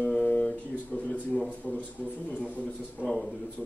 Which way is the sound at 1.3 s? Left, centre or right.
Centre.